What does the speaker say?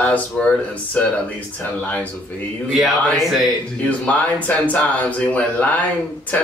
Last word and said at least 10 lines with it. He used mine 10 times. He went line 10.